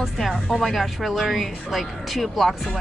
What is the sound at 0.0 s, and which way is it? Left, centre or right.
Speech, centre.